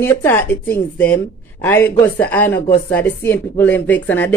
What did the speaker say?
Yuh talk di things dem, or it go so or nuh go so, di same people dem vex and a